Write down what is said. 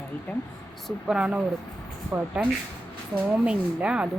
Item. சூப்பரான ஒரு pattern ஃபார்மிங்கில், அதுவும்.